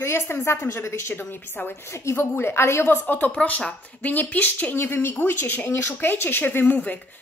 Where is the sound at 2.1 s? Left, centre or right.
Left.